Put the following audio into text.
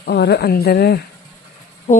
और अंदर।